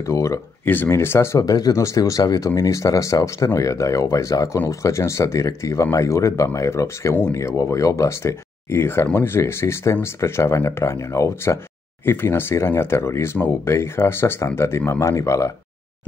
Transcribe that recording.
Proceduru. Iz Ministarstva bezbjednosti u Savjetu ministara saopšteno je da je ovaj zakon usklađen sa direktivama i uredbama Evropske unije u ovoj oblasti i harmonizuje sistem sprečavanja pranja novca i finansiranja terorizma u BiH sa standardima Manivala.